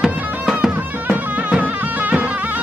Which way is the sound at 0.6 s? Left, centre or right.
Right.